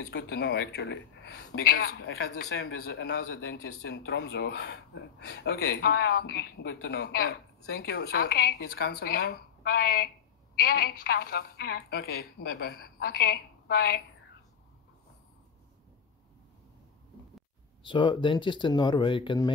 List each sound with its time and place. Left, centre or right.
0.0 s a woman's voice: left
17.8 s speech: left